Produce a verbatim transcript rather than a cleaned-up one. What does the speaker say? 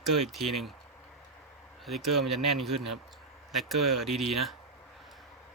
เกอร์อีกทีหนึ่ง สติกเกอร์มันจะแน่นขึ้นครับแลกเกอร์ดีๆนะ